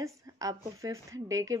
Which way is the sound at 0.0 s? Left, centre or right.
Centre.